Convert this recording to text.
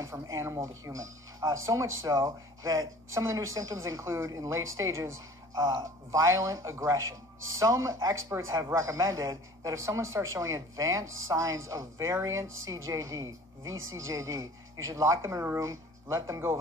From animal to human. So much so that some of the new symptoms include, in late stages, violent aggression. Some experts have recommended that if someone starts showing advanced signs of variant CJD, VCJD, you should lock them in a room, let them go.